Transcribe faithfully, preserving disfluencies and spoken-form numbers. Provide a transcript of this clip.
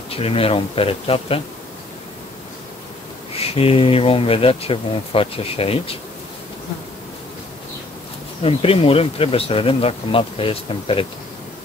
Cele nu erau împerecheate. Și vom vedea ce vom face și aici. În primul rând trebuie să vedem dacă matca este împerecheată.